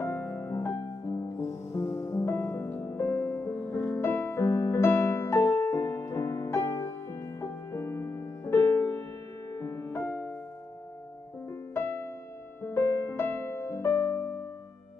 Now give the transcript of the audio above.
(no speech)